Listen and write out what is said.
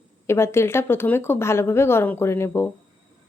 এবার তেলটা প্রথমে খুব ভালোভাবে গরম করে নেব।